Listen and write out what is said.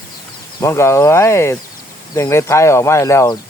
มันก็ เอ้ย เด้งได้ไถ่ออกมาแล้ว